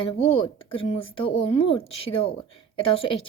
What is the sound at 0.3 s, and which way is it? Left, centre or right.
Speech, centre.